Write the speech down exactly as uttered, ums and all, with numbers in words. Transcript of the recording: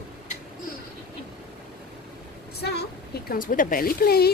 So he comes with a belly plate.